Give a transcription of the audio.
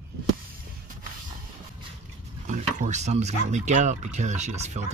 And of course, some is going to leak out because she just filled